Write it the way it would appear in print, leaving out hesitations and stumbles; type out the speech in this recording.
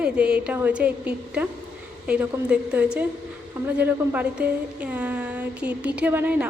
এই যে এটা হয়েছে, এই পিঠটা এইরকম দেখতে হয়েছে। আমরা যেরকম বাড়িতে কি পিঠে বানাই না,